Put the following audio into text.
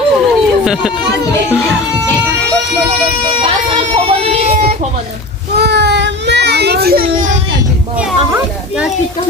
Ben sana kovanı vereyim mi kovanı? Aha. Gerçekten.